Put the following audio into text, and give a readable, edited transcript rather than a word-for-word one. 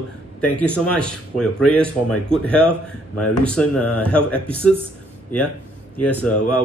Thank you so much for your prayers for my good health, my recent health episodes. Yeah, yes. Well.